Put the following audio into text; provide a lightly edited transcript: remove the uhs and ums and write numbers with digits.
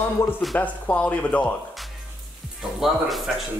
What is the best quality of a dog? The love and affection.